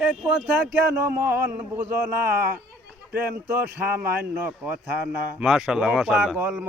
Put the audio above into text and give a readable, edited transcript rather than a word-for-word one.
এ কথা কেন মন বুঝো না, প্রেম তো সামান্য কথা না। মাশাআল্লাহ, মাশাআল্লাহ। পাগল।